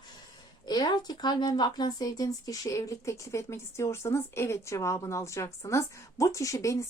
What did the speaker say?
Eğer ki kalben ve aklen sevdiğiniz kişiye evlilik teklif etmek istiyorsanız evet cevabını alacaksınız. Bu kişi beni